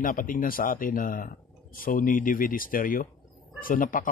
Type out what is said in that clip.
Pinapatingnan sa atin na Sony DVD stereo. So napaka